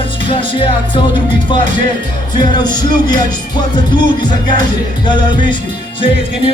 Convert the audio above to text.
W klasie jak co drugi twardziel, co jarał szlugi, a dziś spłaca długi za gandzie. Nadal myśli, że jest geniuszem.